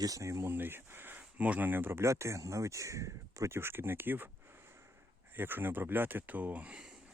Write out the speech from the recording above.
Дійсно імунний. Можна не обробляти навіть проти шкідників. Якщо не обробляти, то